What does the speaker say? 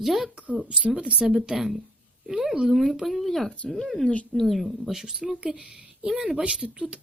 Як встановити в себе тему? Ну, ви думаю, не поняли, як це. Ну, нажму ваші установки. І в мене, бачите, тут.